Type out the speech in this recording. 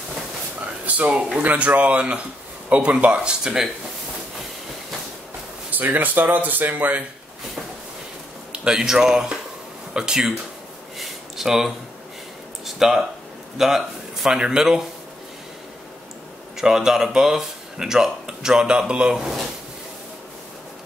Alright, so we're gonna draw an open box today. So you're gonna start out the same way that you draw a cube. So just dot, dot, find your middle, draw a dot above, and draw a dot below.